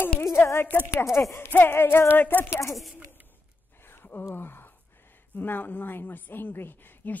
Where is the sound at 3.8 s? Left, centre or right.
Left.